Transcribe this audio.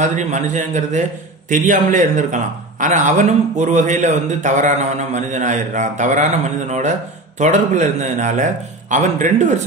மாதிரி மனுஷங்கிறதே தெரியாமலே இருந்திருக்கலாம். ஆனால் அவனும் ஒரு வகையில் வந்து தவறானவன மனிதனாயிடுறான். தவறான மனிதனோட தொடர்புல இருந்ததுனால அவன் 2 வருஷம்.